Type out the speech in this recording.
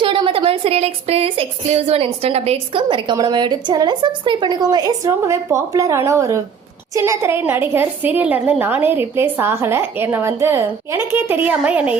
நம்ம Tamil serial express exclusive and instant அப்டேட்ஸ்க்கு மறக்காம நம்ம யூடியூப் சேனலை சப்ஸ்கிரைப் பண்ணிக்கோங்க. எஸ், ரொம்பவே பாப்புலரான ஒரு சின்ன திரை நடிகர் சீரியல்ல இருந்து நானே ரிப்ளேஸ் ஆகலை, என்னை வந்து எனக்கே தெரியாம என்னை